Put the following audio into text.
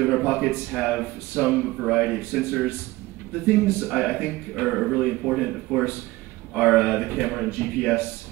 In our pockets have some variety of sensors. The things I think are really important, of course, are the camera and GPS.